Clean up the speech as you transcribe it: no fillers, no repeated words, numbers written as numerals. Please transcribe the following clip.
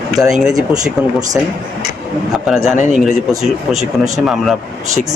যারা ইংরেজি প্রশিক্ষণ করছেন, আপনারা জানেন ইংরেজি প্রশিক্ষণের সময় আমরা শিখছি।